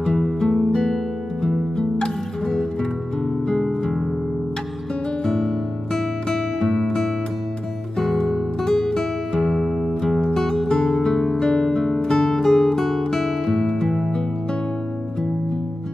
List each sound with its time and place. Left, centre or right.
0.0 s music: centre
0.7 s music: left
5.2 s music: centre
10.2 s music: centre